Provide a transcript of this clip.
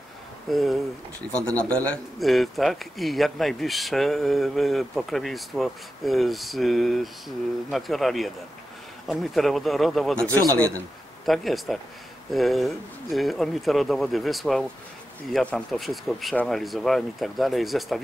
Czyli Vandenabeele. Tak, i jak najbliższe pokrewieństwo z National 1. On mi te rodowody wysłał. National 1. Tak jest, tak. On mi te rodowody wysłał, ja tam to wszystko przeanalizowałem i tak dalej. Zestawiłem.